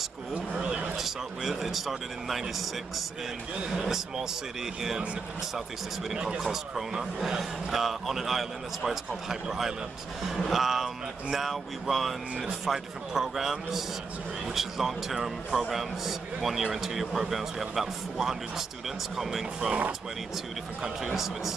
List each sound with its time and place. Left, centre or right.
0.3 s a sound: right
0.9 s speech: centre
3.8 s speech: centre
6.0 s a man's voice: centre
20.8 s a man's voice: centre